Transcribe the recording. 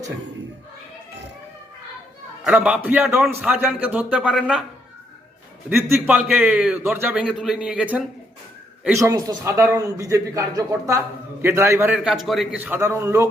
একটা mafia don শাহজাহানকে ধরতে পারেন না, ঋত্বিক পালকে দরজা ভেঙে তুলে নিয়ে গেছেন। এই সমস্ত সাধারণ বিজেপি কার্যকর্তা, কে ড্রাইভারের কাজ করে, কে সাধারণ লোক।